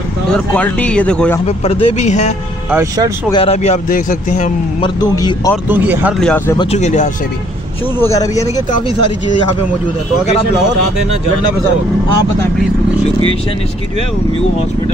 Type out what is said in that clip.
इधर क्वालिटी ये देखो, यहाँ पे पर्दे भी हैं, शर्ट्स वगैरह भी आप देख सकते हैं, मर्दों की, औरतों की, हर लिहाज से, बच्चों के लिहाज से भी, शूज़ वगैरह भी, यानी कि काफ़ी सारी चीज़ें यहाँ पे मौजूद हैं। तो अगर आप लाहौर बता देना लंडा बाज़ार, आप बताएं प्लीज़। लोकेशन इसकी जो है वो म्यू हॉस्पिटल।